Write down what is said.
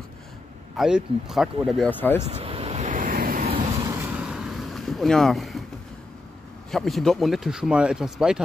Altenbrak oder wie das heißt. Und ja, ich habe mich in Dortmund-Nette schon mal etwas weiter